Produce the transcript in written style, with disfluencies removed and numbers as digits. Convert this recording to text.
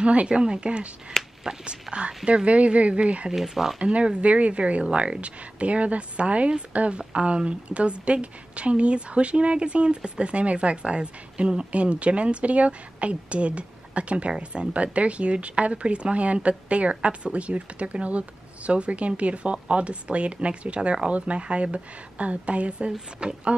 Like, oh my gosh. But they're very, very, very heavy as well. And they're very, very large. They are the size of those big Chinese Hoshi magazines. It's the same exact size. In Jimin's video, I did a comparison, but they're huge. I have a pretty small hand, but they are absolutely huge. But they're gonna look so freaking beautiful, all displayed next to each other, all of my HYBE biases. They